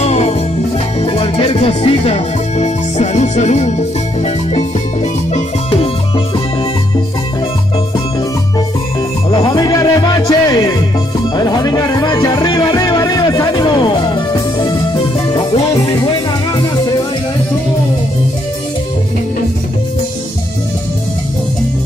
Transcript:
Cualquier cosita. Salud, salud. A la familia Remache. A la familia Remache. Arriba, arriba, arriba, ese ánimo. Con gusto y buena gana se baila esto.